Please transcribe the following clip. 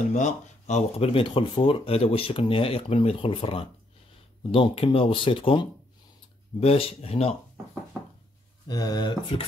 الماء ها هو قبل ما يدخل ال four، هذا هو الشكل النهائي قبل ما يدخل الفران. Donc كما وصيتكم باش هنا في.